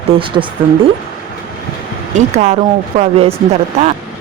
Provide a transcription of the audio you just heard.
Taste వస్తుంది. ఈ కారం ఉప్పు అవి వేసిన తర్వాత.